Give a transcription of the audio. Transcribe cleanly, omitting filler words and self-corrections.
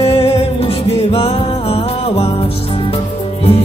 Śpiewała.